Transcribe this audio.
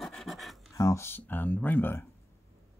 House and rainbow.